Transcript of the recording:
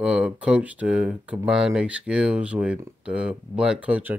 coach to combine their skills with the black coach. I